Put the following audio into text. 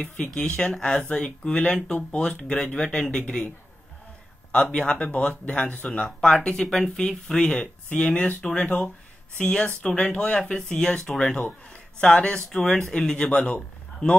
Qualification as the equivalent to post graduate and degree. अब यहाँ पे बहुत ध्यान से सुनना, पार्टिसिपेंट फी फ्री है, CMA student हो, CS student हो या फिर CS student हो, सारे स्टूडेंट्स एलिजिबल हो। नो।